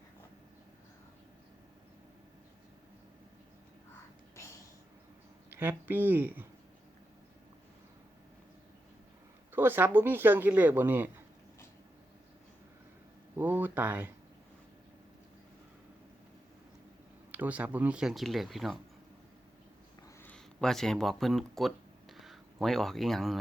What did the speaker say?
แฮปปี้ โทรศัพท์บ่มีเครื่องคิดเลขบ่นี่ โอ้ ตาย โทรศัพท์บ่มีเครื่องคิดเลขพี่น้อง ว่าสิให้บอกเพิ่นกดหวยออกอีหยัง